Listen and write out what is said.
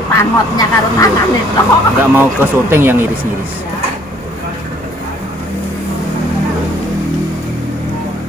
Pangotnya karo tangane tok. Nggak mau ke syuting yang ngiris-ngiris.